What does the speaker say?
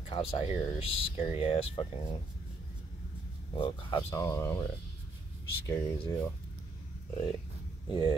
Cops out here are scary ass fucking little cops. I don't know, bro. Scary as hell. But yeah.